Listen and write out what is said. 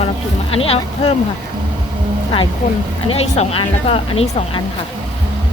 เรากินมา อันนี้เอาเพิ่มค่ะ หลายคน อันนี้อีกสองอันแล้วก็อันนี้สองอันค่ะ